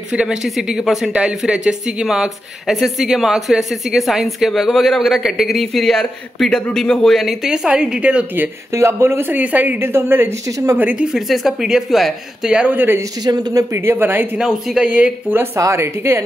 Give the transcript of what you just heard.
फिर MHT CET के percentile, फिर HSC की मार्क्स, SSC के मार्क्स, फिर SSC के साइंस के वगैरह वगैरह कैटेगरी, फिर यार PWD में हो या नहीं, तो ये सारी डिटेल होती है। तो आप बोलोगे सर ये सारी डिटेल तो हमने रजिस्ट्रेशन में भरी थी, फिर से इसका PDF क्यों आया? तो यार वो जो रजिस्ट्रेशन में तुमने PDF बनाई थी ना, उसी का ये एक पूरा सार है, ठीक है।